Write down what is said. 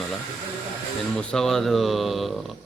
నేను ముస్తాబాద్.